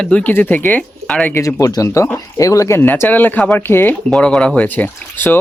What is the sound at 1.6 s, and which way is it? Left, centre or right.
Speech, left.